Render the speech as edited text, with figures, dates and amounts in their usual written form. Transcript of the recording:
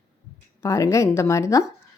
பாருங்கள், இந்த மாதிரி தான்.